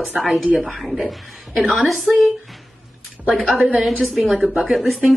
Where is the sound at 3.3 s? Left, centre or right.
Centre.